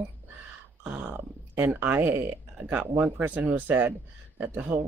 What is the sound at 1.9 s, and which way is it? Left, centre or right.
Speech, right.